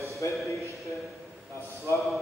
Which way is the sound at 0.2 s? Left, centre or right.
Left.